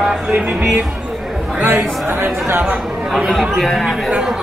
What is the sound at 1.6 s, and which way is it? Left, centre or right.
Speech, right.